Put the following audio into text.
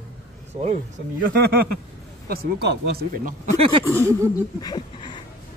Xuas lawm, xuas mis lawm. Koj xuv lub koj, kuv xuv lub pem no.